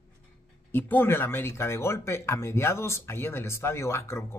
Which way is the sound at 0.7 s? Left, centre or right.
Left.